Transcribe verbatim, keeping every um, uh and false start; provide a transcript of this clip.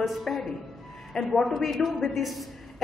Paddy. And what do we do with this?